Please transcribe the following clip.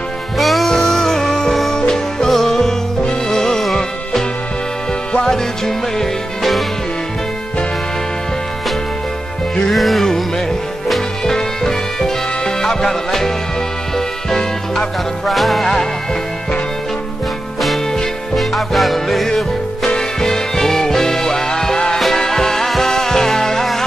Ooh, why did you make me human? I've got to laugh, I've got to cry, I've got to live. Oh, I.